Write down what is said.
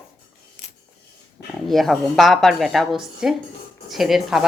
ইয়ে হবে, বাপ আর বেটা বসছে, ছেলের খাবার।